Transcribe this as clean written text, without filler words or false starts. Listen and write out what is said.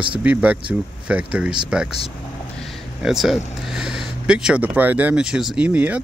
To be back to factory specs. That's it. Picture of the prior damage is in the ad.